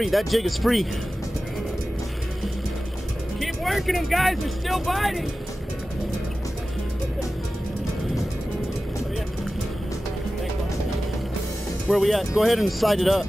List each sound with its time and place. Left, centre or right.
0.0 s speech: centre
3.3 s speech: centre
11.9 s speech: centre